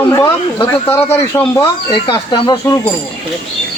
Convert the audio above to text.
সম্ভব, যত তাড়াতাড়ি সম্ভব এই কাজটা আমরা শুরু করব।